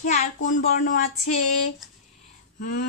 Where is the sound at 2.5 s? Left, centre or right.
Left.